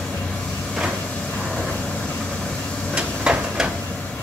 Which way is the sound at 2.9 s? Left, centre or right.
Centre.